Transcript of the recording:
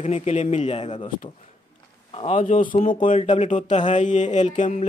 देखने के लिए मिल जाएगा दोस्तों। और जो Sumo cold tablet होता है ये एल्केम।